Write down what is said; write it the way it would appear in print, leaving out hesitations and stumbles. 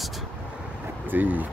The